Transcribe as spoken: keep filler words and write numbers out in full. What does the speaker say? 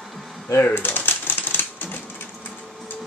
There we go.